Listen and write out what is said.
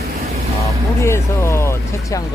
뿌리에서 채취한.